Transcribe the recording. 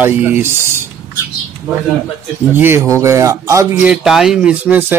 22 ये हो गया। अब ये टाइम इसमें से।